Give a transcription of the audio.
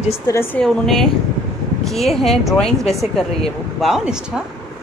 जिस तरह से उन्होंने किए हैं ड्राइंग्स वैसे कर रही है वो। वाह निष्ठा।